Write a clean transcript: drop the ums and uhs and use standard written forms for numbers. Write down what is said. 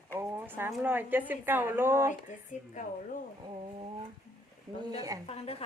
โอ้379โล 379โล โอ้มีอัน ฟังเด้อค่ะ